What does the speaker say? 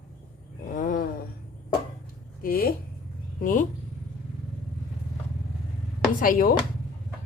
Okey. Ni. Ni sayur.